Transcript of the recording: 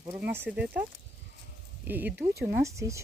У нас іде так, і йдуть у нас ці.